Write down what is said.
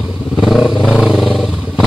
(no speech)